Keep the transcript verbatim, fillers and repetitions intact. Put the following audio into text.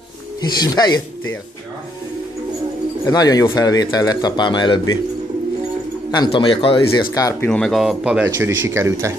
És bejöttél. Ez nagyon jó felvétel lett, apám, előbbi. Nem tudom, hogy a, a Scarpino meg a Pavel Csőri sikerült-e.